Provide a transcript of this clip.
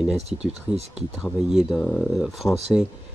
Une institutrice qui travaillait dans français.